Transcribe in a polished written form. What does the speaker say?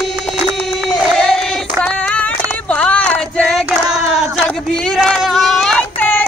Sari बाजेगा Jagbir.